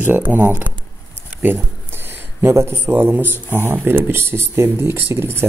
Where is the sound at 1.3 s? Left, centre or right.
Right.